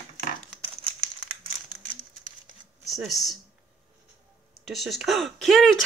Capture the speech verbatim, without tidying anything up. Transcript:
What's this? This is oh, kitty.